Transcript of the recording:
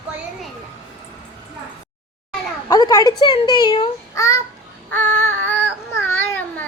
കൊല്ലുന്നില്ല. അത് കടിച്ച എന്ത് ചെയ്യും? ആ.